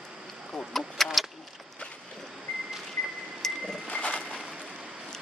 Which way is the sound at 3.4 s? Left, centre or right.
Centre.